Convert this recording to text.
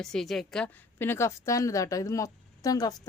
Message അയക്കുക. പിന്നെ kaftan ഇതാട്ടോ, ഇത് മൊത്തം കഫ്താൻ.